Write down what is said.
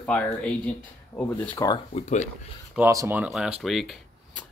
Fire agent over this car. We put Glossome on it last week.